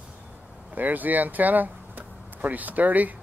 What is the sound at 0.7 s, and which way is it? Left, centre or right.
Speech, right.